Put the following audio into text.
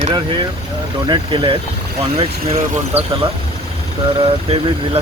Mirror हे donate केले आहेत, कॉन्व्हेक्स मिरर बोलतात त्याला. तर ते मी विलास.